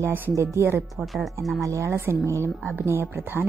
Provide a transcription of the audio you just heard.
അഭിലാഷിന്റെ the reporter എന്ന മലയാള സിനിമയിലും അഭിനയ പ്രധാന.